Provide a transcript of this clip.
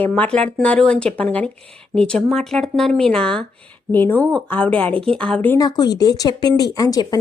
ఏం మాట్లాడుతున్నారు అని చెప్పాను. కానీ నిజం మాట్లాడుతున్నాను మీనా, నేను ఆవిడ నాకు ఇదే చెప్పింది అని చెప్పాను.